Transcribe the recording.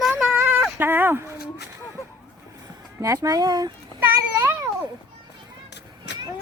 แล้ว แนชมายัง ตายแล้ว